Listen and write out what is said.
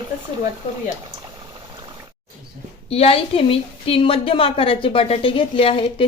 तर सुरुवात करूयात. या इथे मी 3 मध्यम आकाराचे बटाटे घेतले आहेत, ते.